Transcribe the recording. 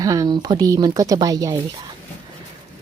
ห่างพอดีมันก็จะใบใหญ่ค่ะ